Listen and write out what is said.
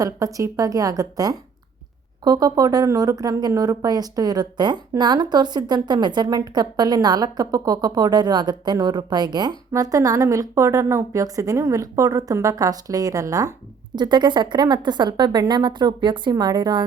ಸ್ವಲ್ಪ ಚೀಪಾಗಿ ಆಗುತ್ತೆ. Cocoa powder 100 ಗ್ರಾಮ್ಗೆ 100 ರೂಪಾಯಿಯಷ್ಟು ಇರುತ್ತೆ. ನಾನು ತೋರಿಸಿದ್ದಂಥ ಮೆಜರ್ಮೆಂಟ್ ಕಪ್ಪಲ್ಲಿ 4 ಕಪ್ಪು ಕೋಕೋ ಪೌಡರ್ ಆಗುತ್ತೆ 100 ರೂಪಾಯಿಗೆ. ಮತ್ತು ನಾನು ಮಿಲ್ಕ್ ಪೌಡರ್ನ ಉಪಯೋಗಿಸಿದ್ದೀನಿ. ಮಿಲ್ಕ್ ಪೌಡ್ರು ತುಂಬ ಕಾಸ್ಟ್ಲಿ ಇರಲ್ಲ. ಜೊತೆಗೆ ಸಕ್ಕರೆ ಮತ್ತು ಸ್ವಲ್ಪ ಬೆಣ್ಣೆ ಮಾತ್ರ ಉಪಯೋಗಿಸಿ ಮಾಡಿರೋ.